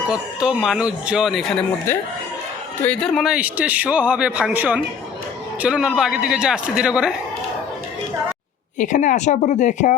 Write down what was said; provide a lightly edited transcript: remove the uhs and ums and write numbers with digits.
কত মানুষজন এখানের মধ্যে। তো এদের মনে হয় স্টেজ শো হবে, ফাংশন। চলুন অল্প আগের দিকে যা আসতে ধীরে করে। এখানে আসার পরে দেখা।